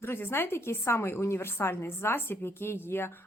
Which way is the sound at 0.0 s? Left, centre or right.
Left.